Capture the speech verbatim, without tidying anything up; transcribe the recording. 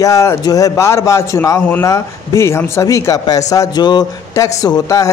या जो है बार बार चुनाव होना भी हम सभी का पैसा जो टैक्स होता है।